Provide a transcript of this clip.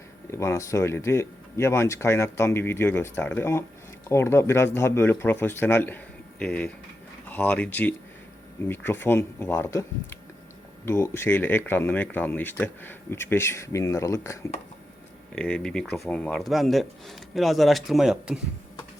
Bana söyledi. Yabancı kaynaktan bir video gösterdi ama orada biraz daha böyle profesyonel harici mikrofon vardı. Bu şeyle ekranlı ekranlı işte 3-5 bin liralık bir mikrofon vardı. Ben de biraz araştırma yaptım.